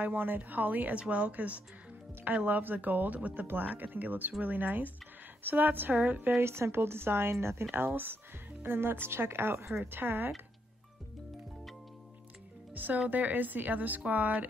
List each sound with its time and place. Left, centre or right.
0.0 s speech: right
6.4 s speech: right
12.7 s speech: right